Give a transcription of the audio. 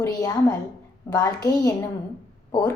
புரியாமல் வாழ்க்கை என்னும் போர்.